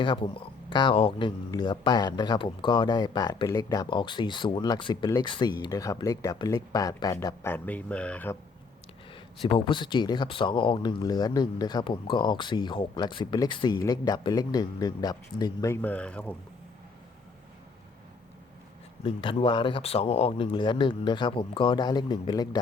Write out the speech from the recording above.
นะครับผม9ออก1เหลือ8นะครับผมก็ได้8เป็นเลขดับออก40หลัก10เป็นเลข4นะครับเลขดับเป็นเลข8 8ดับ8ไม่มาครับ16พฤศจิกนะครับ2ออก1เหลือ1นะครับผมก็ออก46หลัก10เป็นเลข4เลขดับเป็นเลข1 1ดับ1ไม่มาครับผม1ธันวานะครับ2ออก1เหลือ1นะครับผมก็ได้เลข1เป็นเลขดับ